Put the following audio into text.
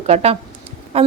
കേട്ടോ.